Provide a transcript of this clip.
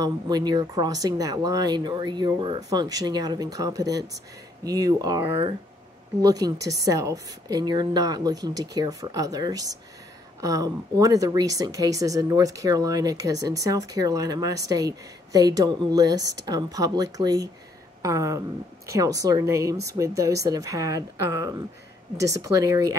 When you're crossing that line or you're functioning out of incompetence, you are looking to self and you're not looking to care for others. One of the recent cases in North Carolina, because in South Carolina, my state, they don't list publicly counselor names with those that have had disciplinary.